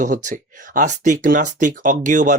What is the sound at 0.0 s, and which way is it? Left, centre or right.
Speech, right.